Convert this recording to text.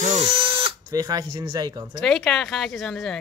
Zo, twee gaatjes in de zijkant, hè? Twee gaatjes aan de zijkant.